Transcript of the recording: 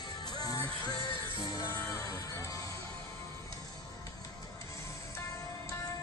Precious.